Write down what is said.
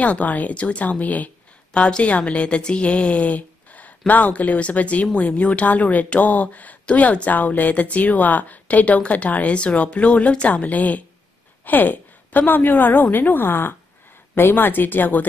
ရောက်သွားတယ်အကျိုးကြောင့်မေးတယ်။ဘာဖြစ်ရမလဲသူကြီးရဲ့။မအောင်ကလေးကိုစပါးကြီးမြွေမျိုထားလို့တဲ့တော့သူ့ယောက်ျားကိုလည်းသူကြီးတို့ကထိတ်တုံးခတ်ထားတယ်ဆိုတော့ဘလို့လောက်ကြမလဲ။ဟဲ့ဘယ်မှာမျိုတာတော့နင်တို့ဟာမိန်းမကြီးတယောက်ကို။